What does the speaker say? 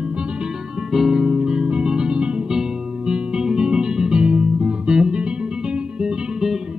(no speech)